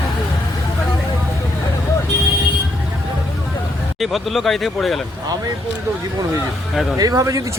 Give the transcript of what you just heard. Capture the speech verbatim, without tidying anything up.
এই ভদ্রলোক গাড়ি থেকে পড়ে গেলেন। আমি পর্যন্ত জীবন হয়ে যেত। একদম। এইভাবে যদি।